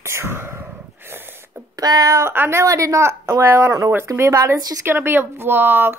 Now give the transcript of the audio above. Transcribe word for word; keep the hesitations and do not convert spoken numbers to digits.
About, I know I did not, well, I don't know what it's gonna be about. It's just gonna be a vlog.